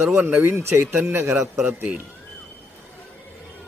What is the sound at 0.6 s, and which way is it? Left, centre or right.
Speech, right.